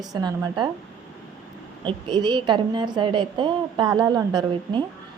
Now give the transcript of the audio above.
అనమాట. ఇది కరీంనగర్ సైడ్ అయితే పేలాలు అంటారు వీటిని.